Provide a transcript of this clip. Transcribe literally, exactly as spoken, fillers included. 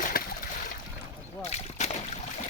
Agwa.